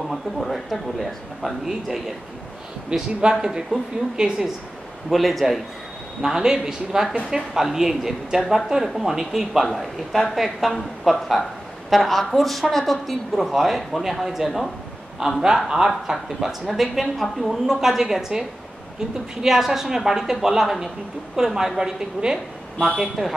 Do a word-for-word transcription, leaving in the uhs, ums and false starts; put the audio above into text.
মাকে বড় একটা বলে আসে না, পালিয়েই যাই আর কি। বেশিরভাগ ক্ষেত্রে, খুব ফিউ কেসেস বলে যাই, নাহলে বেশিরভাগ ক্ষেত্রে পালিয়েই যায়। দু চারবার তো এরকম অনেকেই পালায়, এটা তো একদম কথা। তার আকর্ষণ এত তীব্র হয়, মনে হয় যেন আমরা আর থাকতে পারছি না। দেখবেন আপনি অন্য কাজে গেছে, কিন্তু ফিরে আসার সময় বাড়িতে বলা হয়নি, আপনি টুক করে মায়ের বাড়িতে ঘুরে মাকে একটা।